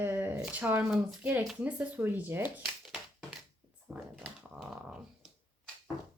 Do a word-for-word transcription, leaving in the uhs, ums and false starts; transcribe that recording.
çağırmanız gerektiğini size söyleyecek. Bir tane daha.